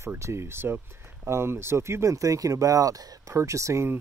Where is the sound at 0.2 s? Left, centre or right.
Right.